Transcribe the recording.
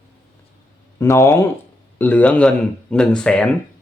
น้องเหลือเงิน 100,000